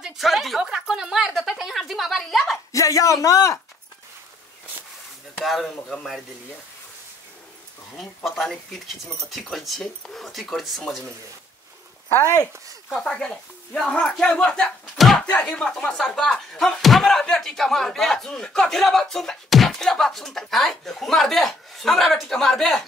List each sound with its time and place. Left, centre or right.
0.0 s a woman's voice: centre
2.7 s a man's voice: left
5.4 s speech: centre
8.0 s speech: centre
12.9 s speech: centre